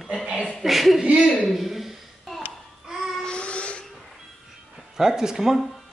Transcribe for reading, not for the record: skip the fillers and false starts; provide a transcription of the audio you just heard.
And as for you... Practice, come on.